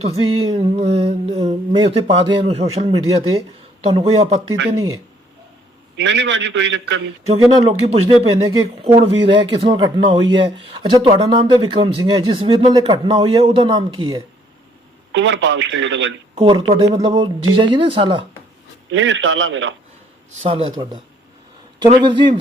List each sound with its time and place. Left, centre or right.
0.0 s a sound: centre
6.0 s a man's voice: right
8.3 s a sound: right
9.0 s speech: right
15.1 s speech: right
16.3 s speech: centre
18.9 s a man's voice: right
20.4 s a sound: right
21.8 s speech: centre